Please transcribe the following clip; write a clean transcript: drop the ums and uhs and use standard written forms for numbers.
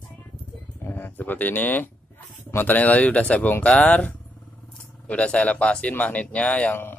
Nah, seperti ini. Motornya tadi udah saya bongkar, udah saya lepasin magnetnya yang